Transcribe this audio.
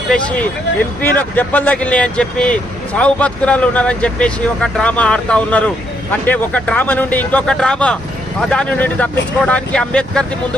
చెప్పేసి ఎంపీలకు దెబ్బలు తగిలినాయని చెప్పి సావు బతుకులలో ఉన్నారని చెప్పేసి ఒక డ్రామా ఆడుతూ ఉన్నారు. అంటే ఒక డ్రామా నుండి ఇంకొక డ్రామా, అదాని నుండి తప్పించుకోవడానికి అంబేద్కర్ది ముందు.